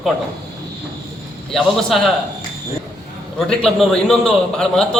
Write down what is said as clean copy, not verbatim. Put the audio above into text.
ಕೊಂಡು ಯಾವಾಗೂ ಸಹ ರೋಟರಿ ಕ್ಲಬ್ನವರು ಇನ್ನೊಂದು ಬಹಳ ಮಹತ್ವ.